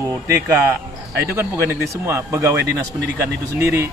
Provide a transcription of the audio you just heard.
TK, nah, itu kan pegawai negeri semua, pegawai dinas pendidikan itu sendiri.